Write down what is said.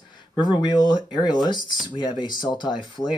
River Wheel Aerialists. We have a Sultai Flare.